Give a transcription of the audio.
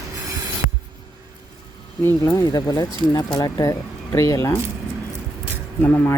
நீங்களும் இதை போல் சின்ன பழ ட்ரீயெல்லாம் நம்ம.